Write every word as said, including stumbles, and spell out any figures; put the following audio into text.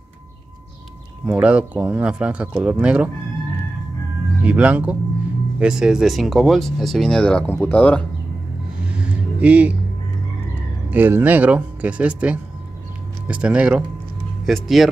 Morado con una franja color negro y blanco. Ese es de cinco volts, ese viene de la computadora. Y el negro, que es este, este negro, es tierra.